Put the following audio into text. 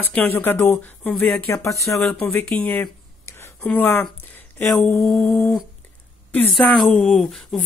Quem é o jogador? Vamos ver aqui a parte agora, vamos ver quem é. Vamos lá. É o Pizarro.